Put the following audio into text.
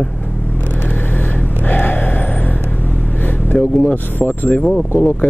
Tem algumas fotos aí, vou colocar.